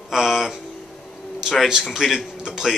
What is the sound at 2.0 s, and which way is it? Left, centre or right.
Speech, centre.